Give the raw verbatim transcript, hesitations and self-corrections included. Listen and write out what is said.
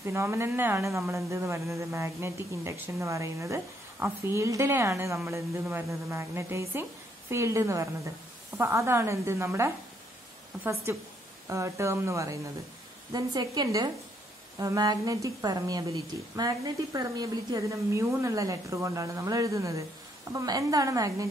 ഫിനോമിനനെയാണ് നമ്മൾ എന്തെന്ന് പറയുന്നത്? മാഗ്നറ്റിക് ഇൻഡക്ഷൻ എന്ന് പറയുന്നത്. ആ ഫീൽഡിനെയാണ് നമ്മൾ എന്തെന്ന് പറയുന്നത്? മാഗ്നറ്റൈസിങ് ഫീൽഡ് എന്ന് പറയുന്നത്. അപ്പൊ അതാണ് എന്ത് നമ്മുടെ ഫസ്റ്റ് ടേം എന്ന് പറയുന്നത്. Then second, magnetic permeability. Magnetic permeability അതിനെ മ്യൂ എന്നുള്ള ലെറ്റർ കൊണ്ടാണ് നമ്മൾ എഴുതുന്നത്. അപ്പം എന്താണ് മാഗ്നറ്റിക്?